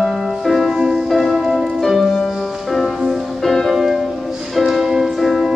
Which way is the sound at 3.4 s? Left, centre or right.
Centre.